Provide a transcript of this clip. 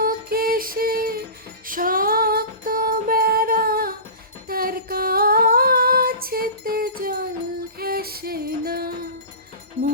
কেশে শক্ত বেড়া, তার কাছেতে জল ঘেসে না।